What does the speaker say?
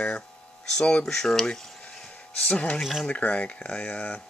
There, slowly but surely, still running on the crank. I